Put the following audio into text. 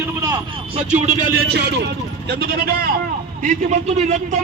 సజీవుడుగా లేచాడు. ఎందుకనగా నీతిమంతుని రక్తం.